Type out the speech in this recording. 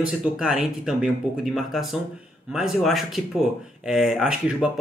Um setor carente também um pouco de marcação, mas eu acho que, pô, acho que Juba